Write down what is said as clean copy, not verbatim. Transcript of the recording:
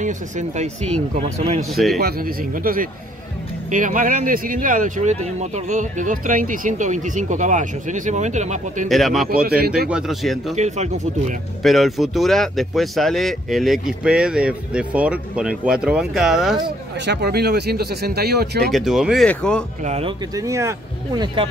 Año 65 más o menos, 64, 65. Entonces era más grande de cilindrada, el Chevrolet tenía un motor de 230 y 125 caballos. En ese momento era más potente. Era más potente el 400 que el Falcon Futura. Pero el Futura, después sale el XP de Ford con el 4 bancadas. Allá por 1968. El que tuvo mi viejo. Claro, que tenía un escape.